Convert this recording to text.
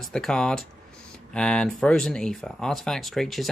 That's the card. And Frozen Aether. Artifacts, creatures,